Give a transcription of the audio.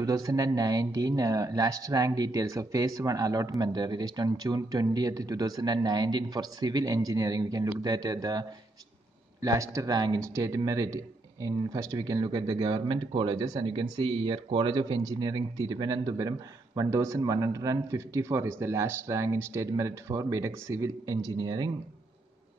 2019 last rank details of phase 1 allotment released on June 20th, 2019 for civil engineering. We can look at the last rank in state merit. In first we can look at the government colleges, and you can see here College of Engineering Thiruvananthapuram 1154 is the last rank in state merit for BTech Civil Engineering.